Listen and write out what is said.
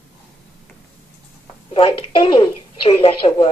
Write any three-letter word.